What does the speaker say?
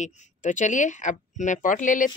तो चलिए अब मैं पॉट ले लेती।